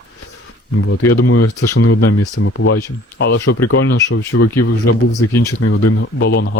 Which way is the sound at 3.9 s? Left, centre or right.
Left.